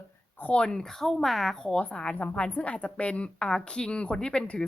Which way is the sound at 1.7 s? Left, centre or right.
Left.